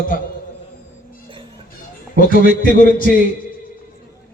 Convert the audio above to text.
ఒక వ్యక్తి గురించి.